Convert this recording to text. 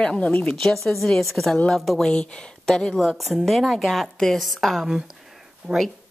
I'm going to leave it just as it is because I love the way that it looks. And then I got this right